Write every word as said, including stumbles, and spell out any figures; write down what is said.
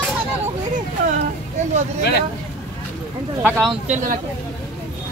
ಹಾಕ ಅವ್ನು ಚೇಂಜ್.